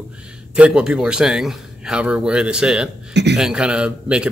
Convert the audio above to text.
take what people are saying, however way they say it, and kind of make it